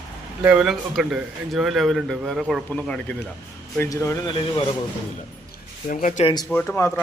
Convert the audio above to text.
ലെവലും ഒക്കെ ഉണ്ട്, എഞ്ചിൻ ഓയിൽ ലെവലുണ്ട്, വേറെ കുഴപ്പമൊന്നും കാണിക്കുന്നില്ല. അപ്പോൾ എഞ്ചിൻ ഓയിൽ നിലയിൽ വേറെ കുഴപ്പമൊന്നുമില്ല. നമുക്ക് ആ ചെയിൻ സ്പോട്ട് മാത്രമാണ്.